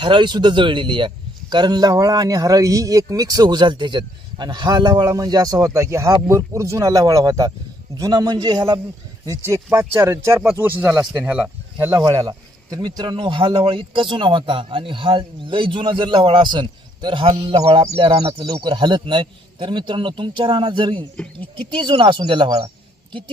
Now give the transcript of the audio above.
हराळी सुद्धा जळलेली आहे, कारण लव्हाळा आणि हराळी ही एक मिक्स हो झाली त्याच्यात. आणि हा लव्हाळा म्हणजे असा होता की हा भरपूर जुना लव्हाळा होता. जुना म्हणजे ह्याला एक 4-5 वर्ष झाला असते ह्या लव्हाळ्याला. तर मित्रांनो, हा लव्हाळा इतका जुना होता आणि हा लय जुना जर लव्हाळा असेल तर हा लव्हाळा आपल्या रानात लवकर हलत नाही. तर मित्रांनो, तुमच्या रानात जर किती जुना असून द्या लव्हाळा, किती.